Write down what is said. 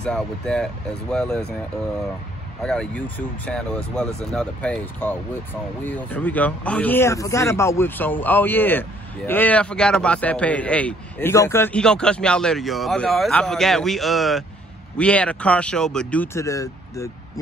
Out with that, as well as I got a YouTube channel as well as another page called Whips on Wheels. There we go. Oh yeah, I forgot about Whips on. Oh yeah. Yeah, I forgot about that page. Hey, he gonna cuss me out later, y'all. Oh, no, I forgot we had a car show, but due to the